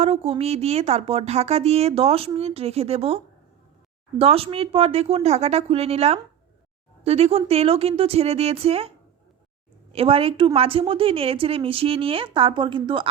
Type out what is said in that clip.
আরও কমিয়ে দিয়ে তারপর ঢাকা দিয়ে 10 মিনিট রেখে দেব। 10 মিনিট পর দেখুন ঢাকাটা খুলে নিলাম। তো দেখুন তেলও কিন্তু ছেড়ে দিয়েছে। এবার একটু মাঝে মধ্যেই নেড়েচেড়ে মিশিয়ে নিয়ে তারপর কিন্তু